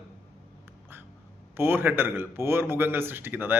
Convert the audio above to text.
പോർ ഹെഡറുകൾ, പോർ മുഖങ്ങൾ സൃഷ്ടിക്കുന്ന,